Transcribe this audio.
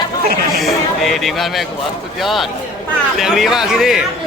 นี่ทีมงานแม่ครัวสุดยอด เรื่องดีมากที่นี่